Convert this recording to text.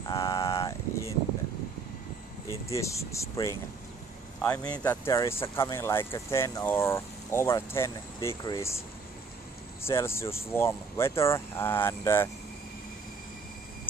in this spring. I mean that there is a coming like a 10 or over 10 degrees Celsius warm weather, and